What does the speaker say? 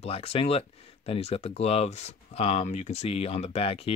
Black singlet. Then he's got the gloves. You can see on the back here.